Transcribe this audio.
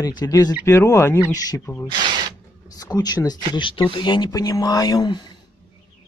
Смотрите, лезет перо, а они выщипывают. Скученность или что-то, я не понимаю.